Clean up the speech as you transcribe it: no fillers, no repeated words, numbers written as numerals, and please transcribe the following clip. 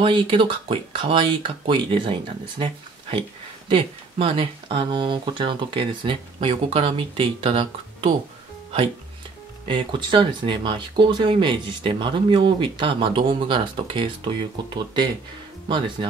愛いけどかっこいい。かわいいかっこいいデザインなんですね。はい。で、まあね、こちらの時計ですね。横から見ていただくと、はい。こちらですね、飛行船をイメージして丸みを帯びた、ドームガラスとケースということで、まあですね、